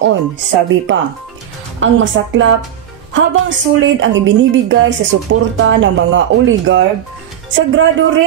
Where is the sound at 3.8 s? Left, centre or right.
Right.